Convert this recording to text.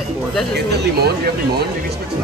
That's just Get the limon. Do you have limon? Maybe spritz.